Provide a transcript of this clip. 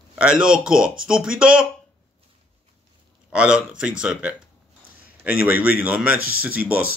Loco? Stupido? I don't think so, Pep. Anyway, reading on, Manchester City boss.